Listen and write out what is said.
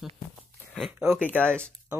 Okay, guys.